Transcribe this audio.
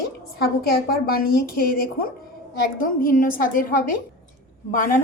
সাবুকে একবার বানিয়ে খেয়ে দেখুন, একদম ভিন্ন স্বাদের হবে। বানানো।